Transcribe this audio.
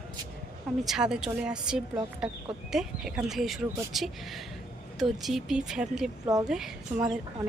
আমি ছাদে চলে আসছি ব্লগটা করতে, এখান থেকে শুরু করছি। তো জিপি ফ্যামিলি ব্লগে তোমাদের অনেক।